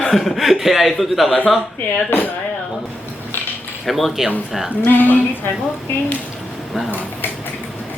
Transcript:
대하에 소주 담아서? 대하도 좋아요. 잘 먹을게, 영수야. 네. 언니 잘 먹을게. 고마워.